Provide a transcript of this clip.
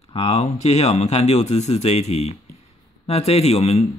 好，接下来我们看6之4这一题。那这一题我们。